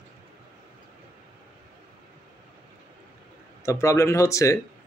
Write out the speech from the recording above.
তো প্রবলেমটা হচ্ছে,